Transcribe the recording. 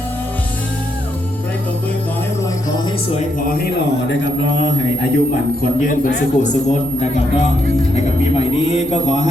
ใครตบมือขอให้รวย ขอให้สวย ขอให้หล่อนะครับเนาะ ให้อายุมั่นขวัญยืนเบิดสุผู้สุคนนะครับเนาะ นะครับ ปีใหม่นี้ก็ขอให้